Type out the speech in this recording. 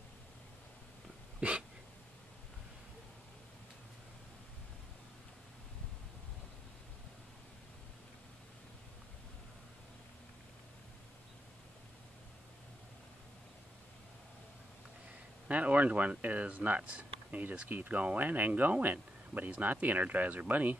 That orange one is nuts. He just keeps going and going. But he's not the Energizer Bunny.